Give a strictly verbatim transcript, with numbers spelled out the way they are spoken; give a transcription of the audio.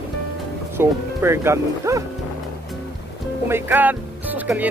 Super ganda. Oh my God! Sus, kalian.